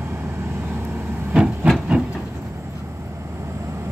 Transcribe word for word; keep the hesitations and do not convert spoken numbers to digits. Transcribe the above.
(no speech)